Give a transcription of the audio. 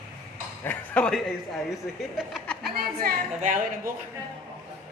Sabay ayos-ayos eh. Ano yun, sir? Nabayawi ng buhok.